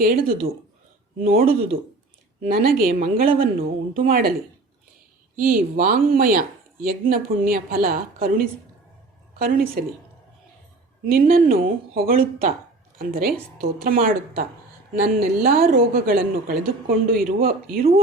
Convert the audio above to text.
ಕೇಳುದುದು ನೋಡುವುದು ನನಗೆ ಮಂಗಳವನ್ನು ಉಂಟುಮಾಡಲಿ. ಈ ವಾಂಗ್ಮಯ ಯಜ್ಞ ಪುಣ್ಯ ಫಲ ಕರುಣಿಸಲಿ. ನಿನ್ನನ್ನು ಹೊಗಳುತ್ತಾ, ಅಂದರೆ ಸ್ತೋತ್ರ ಮಾಡುತ್ತಾ, ನನ್ನೆಲ್ಲ ರೋಗಗಳನ್ನು ಕಳೆದುಕೊಂಡು ಇರುವ.